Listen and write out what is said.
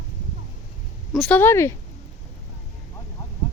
Mustafa abi.